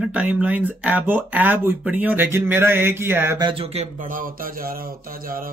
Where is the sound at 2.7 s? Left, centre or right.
Right.